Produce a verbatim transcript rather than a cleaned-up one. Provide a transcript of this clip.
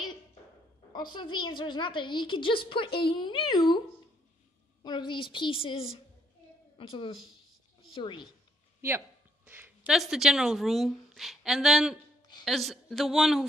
Also, the answer is not there. You could just put a new one of these pieces onto the three. Yep. That's the general rule. And then as the one who